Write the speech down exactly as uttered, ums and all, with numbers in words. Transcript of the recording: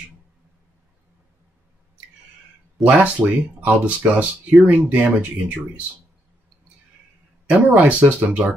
Lastly, I'll discuss hearing damage injuries. M R I systems are